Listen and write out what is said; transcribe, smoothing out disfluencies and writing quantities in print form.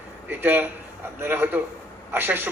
এটা আপনারা হয়তো আসার সময়।